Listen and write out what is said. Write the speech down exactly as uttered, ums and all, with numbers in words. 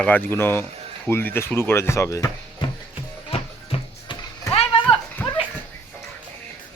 গাছগুলো ফুল দিতে শুরু করেছে সবে।